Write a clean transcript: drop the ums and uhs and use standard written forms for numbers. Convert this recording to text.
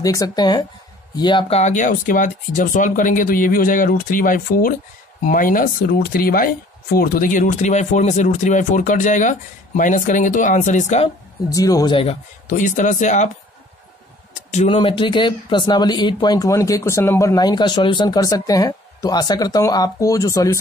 देख सकते हैं ये आपका आ गया। उसके बाद जब सॉल्व करेंगे तो ये भी हो जाएगा √3/4 माइनस √3/4। तो देखिए √3/4 में से √3/4 कट जाएगा, माइनस करेंगे तो आंसर इसका 0 हो जाएगा। तो इस तरह से आप ट्रिग्नोमेट्री के प्रश्नावली 8.1 के क्वेश्चन नंबर 9 का सॉल्यूशन कर सकते हैं। तो आशा करता हूं आपको जो सॉल्यूशन।